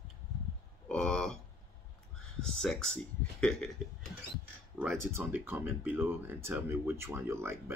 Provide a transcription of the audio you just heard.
or sexy? Write it on the comment below and tell me which one you like better.